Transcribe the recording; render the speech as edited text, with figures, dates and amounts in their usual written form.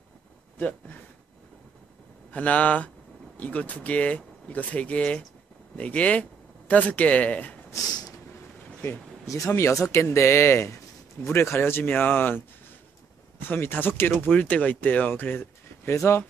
자, 하나, 이거 두 개, 이거 세 개, 네 개, 다섯 개. 이게 섬이 여섯 개인데 물에 가려지면 섬이 다섯 개로 보일 때가 있대요. 그래서.